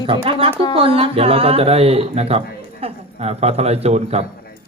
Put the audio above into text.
ครับ รักๆทุกคนนะคะ เดี๋ยวเราก็จะได้นะครับ ฟ้าทลายโจรกับ